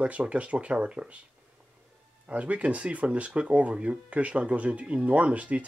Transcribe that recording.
Orchestral characters. As we can see from this quick overview, Koechlin goes into enormous detail.